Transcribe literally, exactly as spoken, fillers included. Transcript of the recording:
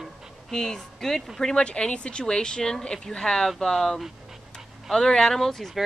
He's good for pretty much any situation. If you have um, other animals, he's very